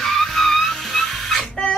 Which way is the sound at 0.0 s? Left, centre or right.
Centre.